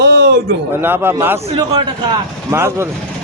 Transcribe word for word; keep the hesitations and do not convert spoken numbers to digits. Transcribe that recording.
না বা মাছ মাছ বলে।